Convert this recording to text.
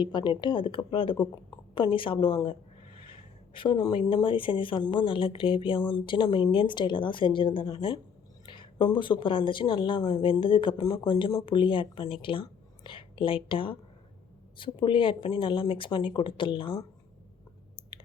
பண்ணிவிட்டு அதுக்கப்புறம் அதை குக் பண்ணி சாப்பிடுவாங்க. ஸோ நம்ம இந்த மாதிரி செஞ்சு சாப்பிடும்போது நல்லா கிரேவியாகவும் இருந்துச்சு. நம்ம இந்தியன் ஸ்டைலில் தான் செஞ்சுருந்தேன் நான். ரொம்ப சூப்பராக இருந்துச்சு. நல்லா வெந்ததுக்கப்புறமா கொஞ்சமாக புளி ஆட் பண்ணிக்கலாம் லைட்டாக. ஸோ புளி ஆட் பண்ணி நல்லா மிக்ஸ் பண்ணி கொடுத்துடலாம்.